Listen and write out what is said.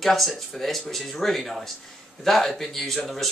Gussets for this, which is really nice. If that had been used on the